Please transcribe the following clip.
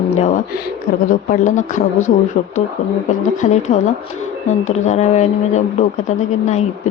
द्यावा, कारण का तो पडला ना खराबच होऊ शकतो. पण मी पहिल्यांदा खाली ठेवला, नंतर जरा वेळाने माझ्या डोक्यात आलं की नाही.